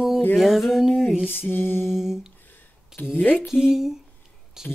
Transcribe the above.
Bienvenue ici. Qui est qui? Qui?